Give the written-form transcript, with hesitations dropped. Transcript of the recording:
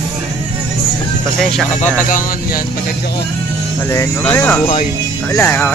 Pasensya ka na. Makapapagangan yan, pagkadyo ko. Alin, mamaya. Buhay. Wala.